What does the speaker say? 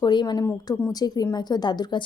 করেই মানে মুখ টুক মুছে ক্রিম মাখিয়ে দাদুর কাছে।